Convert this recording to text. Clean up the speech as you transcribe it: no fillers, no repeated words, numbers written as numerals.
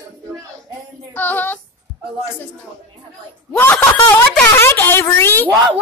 Uh-huh. Whoa, what the heck, Avery? What?